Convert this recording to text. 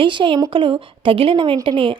Elisha ఎముకలు తగిలిన వెంటనే.